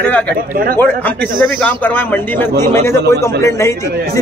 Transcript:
और हम किसी से भी काम करवाएं, मंडी में 3 महीने से कोई कंप्लेंट नहीं थी।